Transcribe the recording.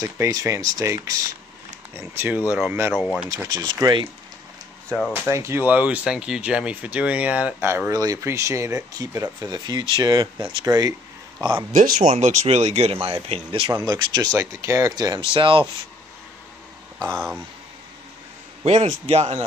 Base fan stakes and two little metal ones, which is great. So thank you, Lowe's. Thank you, Gemmy, for doing that. I really appreciate it. Keep it up for the future. That's great. This one looks really good in my opinion. This one looks just like the character himself. We haven't gotten